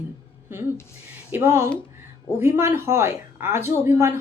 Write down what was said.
এবং অভিমান হয়, আজও অভিমান।